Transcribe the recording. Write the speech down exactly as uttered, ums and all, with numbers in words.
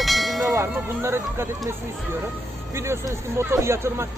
Çizilme var mı? Bunlara dikkat etmesini istiyorum. Biliyorsunuz ki motoru yatırmak.